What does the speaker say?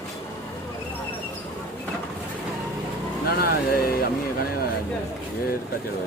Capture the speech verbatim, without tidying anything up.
না না, এই আমি এখানে ইয়ের কাছে রয়েছি।